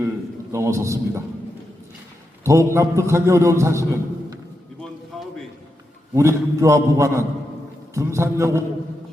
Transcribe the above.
넘어섰습니다. 더욱 납득하기 어려운 사실은 이번 파업이 우리 학교와 무관한 둔산여고